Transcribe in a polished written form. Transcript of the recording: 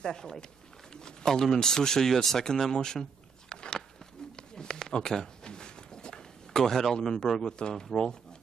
Especially. Alderman Susha, you had second that motion? Okay. Go ahead, Alderman Berg, with the roll.